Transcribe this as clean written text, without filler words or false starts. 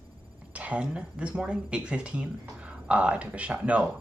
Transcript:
10 this morning, 8:15. I took a shower. No,